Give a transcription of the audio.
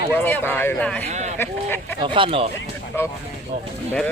เราตายแล้ว เอาขั้นเหรอ เอา แบต